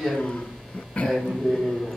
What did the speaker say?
And